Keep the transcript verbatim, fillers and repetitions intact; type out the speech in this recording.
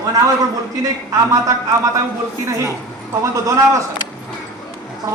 પવન આવે પણ બોલતી નહીં. આ માતા આ માતા હું બોલતી નહીં. પવન બધો ના આવે છે.